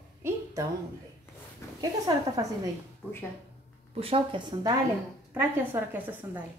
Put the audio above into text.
Então, mulher, o que que a senhora tá fazendo aí? Puxa. Puxar o quê? A sandália? Não. Pra que a senhora quer essa sandália?